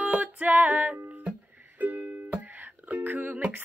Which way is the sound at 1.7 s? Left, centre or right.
Right.